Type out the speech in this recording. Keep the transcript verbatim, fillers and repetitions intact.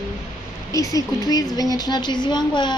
Hii si kutwiz venye tunatwiziwangwa.